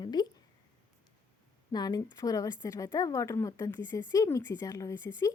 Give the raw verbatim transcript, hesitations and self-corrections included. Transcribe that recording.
Nani four hours తర్వాత water మొత్తం తీసేసి మిక్సీ జార్లో వేసేసి.